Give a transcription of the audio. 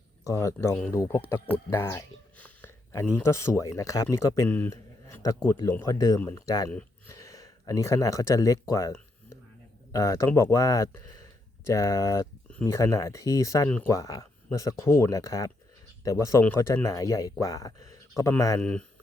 ก็ลองดูพวกตะกรุดได้ อันนี้ก็สวยนะครับ นี่ก็เป็นตะกรุดหลวงพ่อเดิมเหมือนกัน อันนี้ขนาดเขาจะเล็กกว่า ต้องบอกว่า จะมีขนาดที่สั้นกว่าเมื่อสักครู่นะครับ แต่ว่าทรงเขาจะหนาใหญ่กว่า ก็ประมาณ